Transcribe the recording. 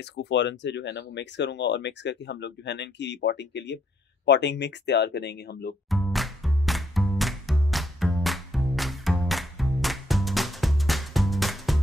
इसको फ़ौरन से जो है ना वो मिक्स करूँगा और मिक्स करके हम लोग जो है ना इनकी रिपॉटिंग के लिए पॉटिंग मिक्स तैयार करेंगे हम लोग।